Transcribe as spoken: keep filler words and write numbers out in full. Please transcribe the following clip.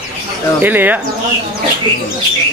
Ini ya.